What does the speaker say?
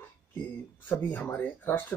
कि सभी हमारे राष्ट्र।